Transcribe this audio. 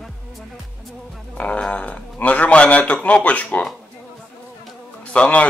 Нажимая на эту кнопочку, становится.